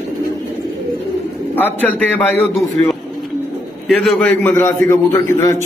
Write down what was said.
अब चलते हैं भाइयों दूसरी। ये देखो एक मद्रासी कबूतर कितना।